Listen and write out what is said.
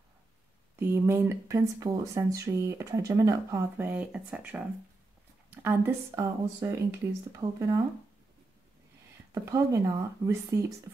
the main principal sensory trigeminal pathway, etc. And this also includes the pulvinar. The pulvinar receives